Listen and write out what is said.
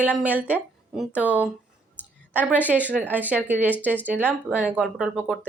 গেলাম মেলতে। তো তারপরে এসে আর কি রেস্ট টেস্ট নিলাম, মানে গল্প টল্প করতে।